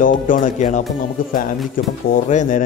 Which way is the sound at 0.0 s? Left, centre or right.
Left.